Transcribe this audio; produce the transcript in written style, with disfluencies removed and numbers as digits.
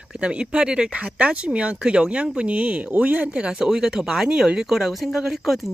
그 다음에 이파리를 다 따주면 그 영양분이 오이한테 가서 오이가 더 많이 열릴 거라고 생각을 했거든요.